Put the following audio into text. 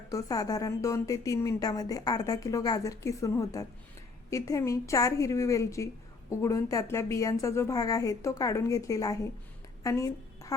तो साधारण 2 ते 3 मिनिटांमध्ये अर्धा किलो गाजर किसून होतात. इथे मी 4 हिरवी वेलची उघडून त्यातल्या बियांचा जो भाग आहे तो काढून घेतलेला आहे आणि हा.